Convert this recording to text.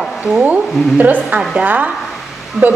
Waktu, terus ada.